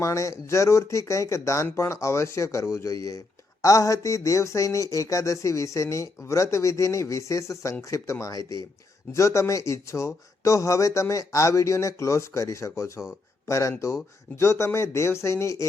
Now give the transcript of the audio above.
પ્રમાણે જરૂરથી કંઈક દાન પણ અવશ્ય કરવું જોઈએ. આ હતી દેવશયની એકાદશી વિશેની વ્રતવિધિની વિશેષ સંક્ષિપ્ત માહિતી. જો તમે ઈચ્છો તો હવે તમે આ વિડીયોને ક્લોઝ કરી શકો છો, પરંતુ જો તમે દેવશયની